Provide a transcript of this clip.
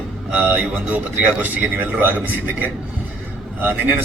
ಈ ಒಂದು ಪತ್ರಿಕಾಗೋಷ್ಠಿಗೆ ನೀವೆಲ್ಲರೂ ಆಗಮಿಸಿದ್ದಕ್ಕೆ. ನಿನ್ನೆ.